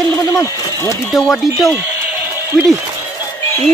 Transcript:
Teman-teman. Wadidaw, wadidaw. Widih.